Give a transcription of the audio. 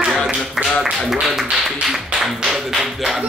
زياد مقداد، الولد الذكي، الولد المبدع.